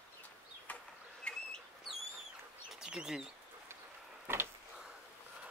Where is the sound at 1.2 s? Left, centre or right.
Centre.